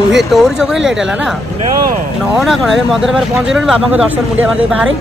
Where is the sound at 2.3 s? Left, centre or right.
Centre.